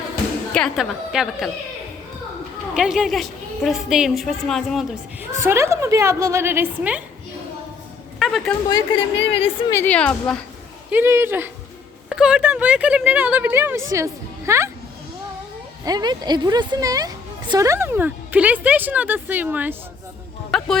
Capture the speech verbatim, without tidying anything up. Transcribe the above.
Gel tamam, gel bakalım. Gel gel gel. Burası değilmiş, burası malzeme odamız. Soralım mı bir ablalara resmi? Gel bakalım, boya kalemleri ve resim veriyor abla. Yürü yürü. Bak oradan boya kalemleri alabiliyormuşuz. Ha? Evet, e burası ne? Soralım mı? PlayStation odasıymış. Bak boya